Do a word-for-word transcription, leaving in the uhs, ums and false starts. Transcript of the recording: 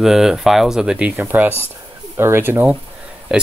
The files of the decompressed original.